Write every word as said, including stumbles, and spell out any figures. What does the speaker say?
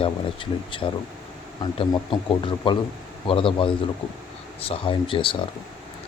యాభై లక్షలు ఇచ్చారు. అంటే మొత్తం కోటి రూపాయలు వరద బాధితులకు సహాయం చేశారు.